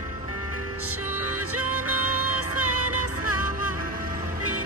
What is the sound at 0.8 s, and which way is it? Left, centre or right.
Music, right.